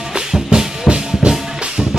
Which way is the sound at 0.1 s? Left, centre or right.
Right.